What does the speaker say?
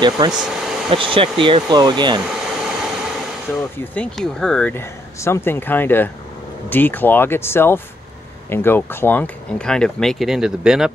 Difference. Let's check the airflow again. So if you think you heard something kind of declog itself and go clunk and kind of make it into the bin up